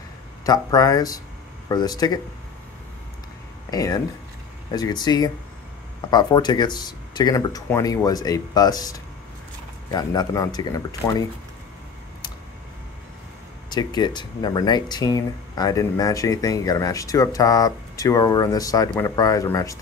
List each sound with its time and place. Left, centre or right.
0.5 s speech: centre
3.7 s speech: centre
13.7 s speech: centre